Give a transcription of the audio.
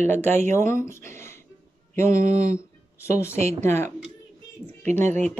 Ilagay yung sausage na pinirito.